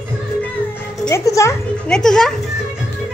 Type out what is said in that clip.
ने तुझा, ने तुझा.